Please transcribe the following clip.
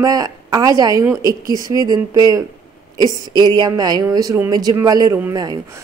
मैं आज आई हूँ 21वें दिन पे इस एरिया में आई हूँ, इस रूम में, जिम वाले रूम में आई हूँ।